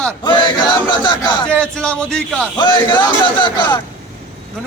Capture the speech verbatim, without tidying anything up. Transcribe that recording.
হয়ে গেলাম রাজাকার। চেয়েছিলাম অধিকার, হয়ে গেলাম রাজাকার।